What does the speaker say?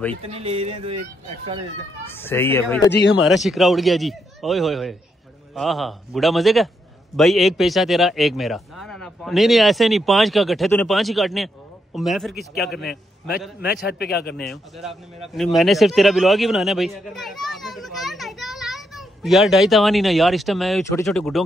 भाई। इतनी ले रहे हैं तो एक एक्स्ट्रा ले लेते हैं। सही है भाई जी, हमारा शिकरा उड़ गया जी। ओए होए होए, हाँ हाँ, गुड़ा मजे का भाई। एक पैसा तेरा एक मेरा। ना ना ना, नहीं नहीं ऐसे नहीं, 5 का इकट्ठे तूने 5 ही काटने हैं और मैं फिर किस क्या करने हैं, मैं छत पे क्या करने आया हूँ? अगर आपने मेरा नहीं, मैंने सिर्फ तेरा ब्लॉग ही बनाना है भाई। यार ढाई तवा नहीं ना यार, इस टाइम मैं छोटे छोटे गुड्डों।